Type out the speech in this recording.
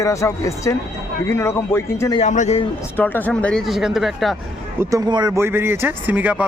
এরা সব এসছেন, বিভিন্ন রকম বই কিনছেন। এই আমরা যে স্টলটার সামনে দাঁড়িয়েছি সেখান থেকে একটা উত্তম কুমারের বই বেরিয়েছে, সিমিকা।